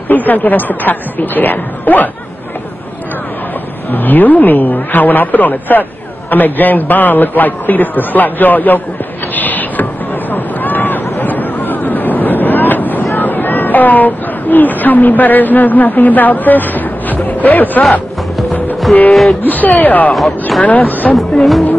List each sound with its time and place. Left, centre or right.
0.1 s a man's voice: left
3.9 s a man's voice: left
9.3 s a sound: left
10.3 s vehicle: left
19.4 s a man's voice: left
21.1 s music: centre